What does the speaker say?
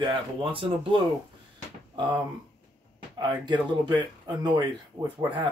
That, but once in a blue, I get a little bit annoyed with what